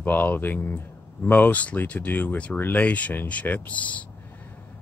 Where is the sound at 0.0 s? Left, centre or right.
Left.